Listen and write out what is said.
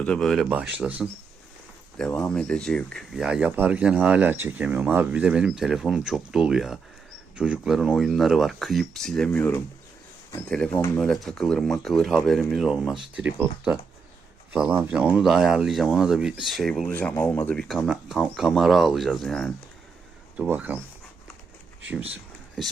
Da böyle başlasın. Devam edecek. Ya yaparken hala çekemiyorum abi. Bir de benim telefonum çok dolu ya. Çocukların oyunları var. Kıyıp silemiyorum. Yani telefon böyle takılır makılır, haberimiz olmaz tripodta falan filan. Onu da ayarlayacağım. Ona da bir şey bulacağım. Olmadı bir kamera alacağız yani. Dur bakalım. Şimdi.